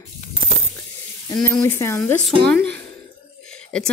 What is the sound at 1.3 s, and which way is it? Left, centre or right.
Speech, centre.